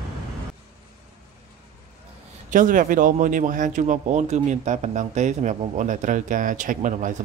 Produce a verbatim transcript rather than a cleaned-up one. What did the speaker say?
ចឹងសម្រាប់វីដេអូមួយនេះបង្ហាញជូនបងប្អូនគឺមានតែប៉ុណ្ណឹងទេសម្រាប់បងប្អូនដែលត្រូវការ check មើលតម្លៃ។